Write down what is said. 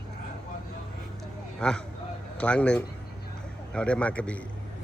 อ่ะ ครั้งหนึ่ง เราได้มากระบี่